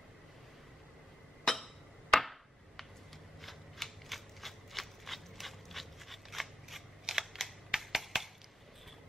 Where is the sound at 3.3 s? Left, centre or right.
Centre.